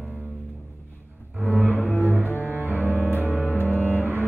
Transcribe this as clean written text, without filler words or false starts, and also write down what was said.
(no speech)